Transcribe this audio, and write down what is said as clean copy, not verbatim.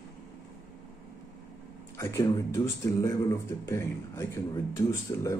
I can reduce the level of the pain. I can reduce the level.